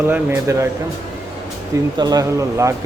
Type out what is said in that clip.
মেয়েদের আইটেম, তিনতলায় হলো।